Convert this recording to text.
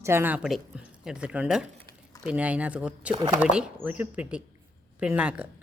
ചാണകപ്പൊടി എടുത്തിട്ടുണ്ട്. പിന്നെ അതിനകത്ത് കുറച്ച് ഒരു പിടി പിണ്ണാക്ക്.